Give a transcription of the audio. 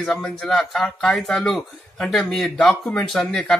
సంబంధించిన కాగితాలు అంటే మీ డాక్యుమెంట్స్ అన్ని.